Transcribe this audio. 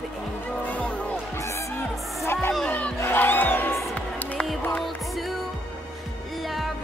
Able to see the sunrise, I'm able to love.